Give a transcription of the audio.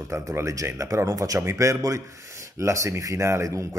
Soltanto la leggenda, però non facciamo iperboli. La semifinale dunque.